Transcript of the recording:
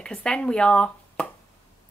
Because then we are.